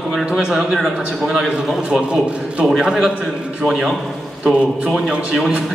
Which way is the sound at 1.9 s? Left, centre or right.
Centre.